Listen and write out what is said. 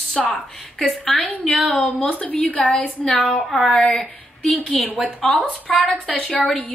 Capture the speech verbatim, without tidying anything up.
Soft, because I know most of you guys now are thinking, with all those products that she already